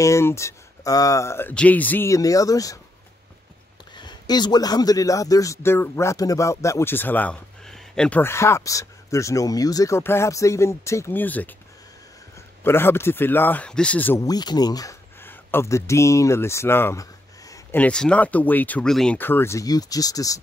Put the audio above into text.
And Jay-Z and the others, is, walhamdulillah, they're rapping about that which is halal. And perhaps there's no music, or perhaps they even take music. But ahabati fillah, this is a weakening of the deen al-Islam. And it's not the way to really encourage the youth just to